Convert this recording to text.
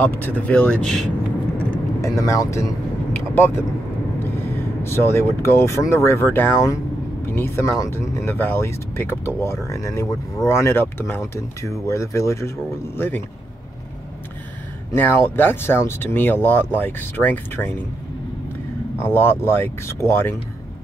Up to the village and the mountain above them. So they would go from the river down beneath the mountain in the valleys to pick up the water, and then they would run it up the mountain to where the villagers were living. Now, that sounds to me a lot like strength training, a lot like squatting.